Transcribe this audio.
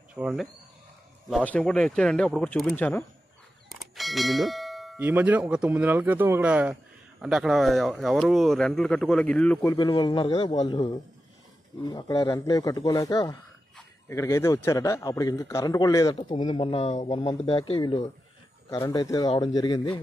చూడండి, last time కూడా నేను వచ్చానండి, అప్పుడు కూడా చూపించాను ఇల్లులు. ఈ మధ్యన ఒక 9 నెలల క్రితం ఇక్కడ అంటే అక్కడ ఎవరు రెంట్లు కట్టుకోలేక ఇల్లు కోల్పోయిన వాళ్ళు ఉన్నారు కదా, వాళ్ళు అక్కడ రెంట్లు ఏవి కట్టుకోలేక ఇక్కడికైతే వచ్చారట. అప్పటికి ఇంకా కరెంట్ కూడా లేదట. మొన్న 1 మంత్ బ్యాకే వీళ్ళు కరెంట్ అయితే రావడం జరిగింది.